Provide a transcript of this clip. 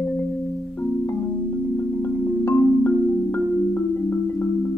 (no speech)